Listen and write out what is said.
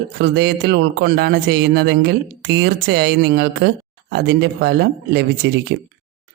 ഹൃദയത്തിൽ ഉൾക്കൊണ്ടാണ് ചെയ്യുന്നതെങ്കിൽ തീർച്ചയായും നിങ്ങൾക്ക് അതിന്റെ ഫലം ലഭിച്ചിരിക്കും.